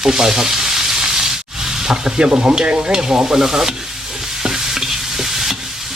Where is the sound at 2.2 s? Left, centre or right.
Right.